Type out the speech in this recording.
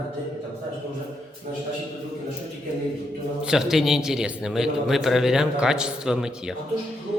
Де там, знаєш, то вже, знаєш, наші придурки на що тільки не йдуть. То на Все, ты неинтересный. Мы проверяем качество мытья. А то ж.